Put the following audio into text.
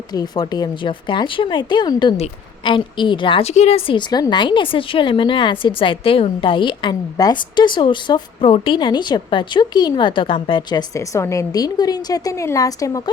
340 mg of calcium అయితే ఉంటుంది. And ఈ రాజగిరా సీడ్స్లో 9 essential amino acids అయితే ఉంటాయి and best source of protein అని చెప్పచ్చు కీన్వాతో కంపేర్ చేస్తే. సో నేను దీని గురించి అయితే నేను లాస్ట్ టైం ఒక